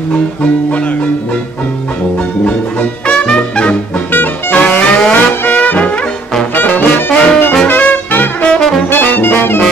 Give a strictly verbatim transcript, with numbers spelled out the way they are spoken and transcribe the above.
One oh.